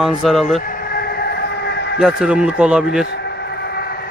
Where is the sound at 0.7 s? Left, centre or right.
Left.